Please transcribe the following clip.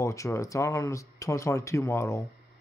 Ultra. It's not on the 2022 model.